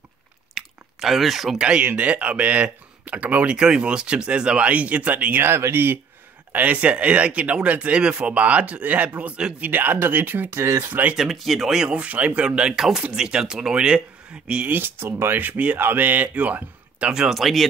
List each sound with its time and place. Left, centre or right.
0.6 s chewing: centre
1.6 s speech: centre
5.4 s speech: right
6.5 s speech: right
11.1 s speech: centre
14.7 s speech: right
17.1 s speech: centre